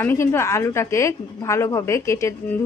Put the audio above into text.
আমি কিন্তু আলুটাকে ভালোভাবে কেটে।